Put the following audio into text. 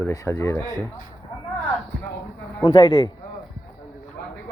করে সাজিয়ে রাখছে। কোন সাইডে?